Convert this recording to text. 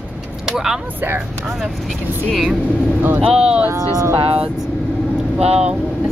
We're almost there. I don't know if you can see. Oh, it's just clouds. Well,